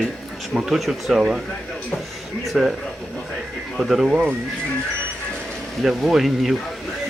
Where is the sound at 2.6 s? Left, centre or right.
Centre.